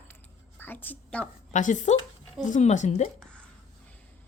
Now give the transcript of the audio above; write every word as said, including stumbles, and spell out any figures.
맛있다. 맛있어? 무슨 맛인데?